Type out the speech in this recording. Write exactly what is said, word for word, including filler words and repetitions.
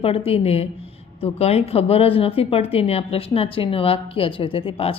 પડતી ને? તો કંઈ ખબર જ નથી પડતી ને, આ પ્રશ્નાર્થચિહ્ન વાક્ય છે, તેથી પાછળ.